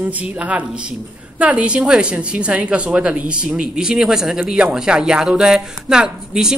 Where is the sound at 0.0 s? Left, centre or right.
Centre.